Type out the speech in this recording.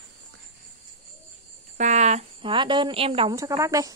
Và hóa đơn em đóng cho các bác đây.